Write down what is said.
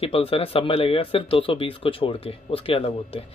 की पल्सर है सब में लगेगा, सिर्फ 220 को छोड़ के, उसके अलग होते हैं।